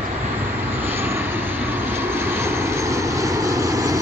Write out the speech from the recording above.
(no speech)